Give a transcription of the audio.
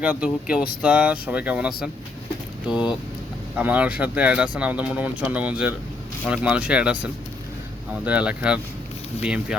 তো কি অবস্থা, সবাই কেমন আছেন? তো আমার সাথে অ্যাড আছেন আমাদের মোটামুটি চন্দ্রগঞ্জের অনেক মানুষই অ্যাড আছেন। আমাদের এলাকার বিএনপি।